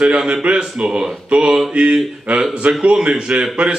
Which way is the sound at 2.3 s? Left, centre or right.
Right.